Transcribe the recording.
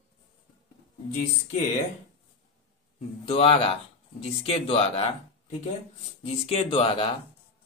जिसके द्वारा, ठीक है, जिसके द्वारा।